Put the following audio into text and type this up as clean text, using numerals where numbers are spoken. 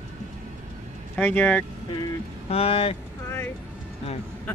Hi, Derek. Hi. Hi. Hi.